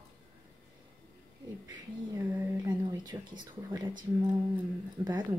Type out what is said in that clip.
Et puis la nourriture qui se trouve relativement bas, donc.